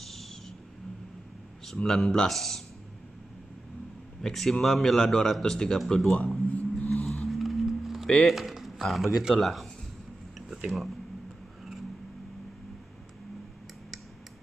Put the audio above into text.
Maksimum ialah 232. Tapi begitulah. Kita tengok.